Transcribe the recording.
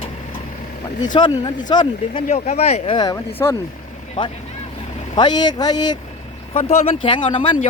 มันสิชน มันสิชน ดึงคันโยกกลับไว้ เออ มันสิชน ถอย ถอยอีก ถอยอีก คอนโทรลมันแข็ง เอาน้ำมันหย